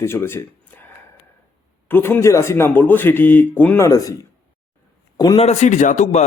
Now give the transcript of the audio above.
চলেছে। প্রথম যে রাশির নাম বলবো সেটি কন্যা রাশি। কন্যা রাশির জাতক বা